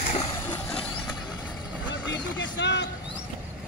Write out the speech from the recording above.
टीटू के साथ।